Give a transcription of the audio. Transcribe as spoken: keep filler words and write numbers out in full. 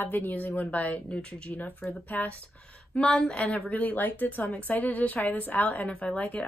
I've been using one by Neutrogena for the past month and have really liked it, so I'm excited to try this out, and if I like it,